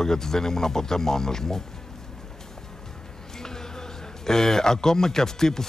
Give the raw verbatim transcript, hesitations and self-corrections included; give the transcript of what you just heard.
Γιατί δεν ήμουν ποτέ μόνος μου. Ε, ακόμα και αυτοί που